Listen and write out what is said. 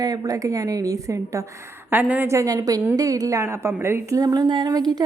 ആയപ്പോഴൊക്കെ ഞാൻ എണീച്ചു കേട്ടോ. അതെന്താണെന്ന് വെച്ചാൽ ഞാനിപ്പോൾ എന്റെ വീട്ടിലാണ്. അപ്പോൾ നമ്മുടെ വീട്ടിൽ നമ്മൾ നേരം വൈകിട്ട്.